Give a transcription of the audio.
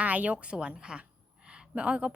ายยกสวนค่ะ แม่อ้อยก็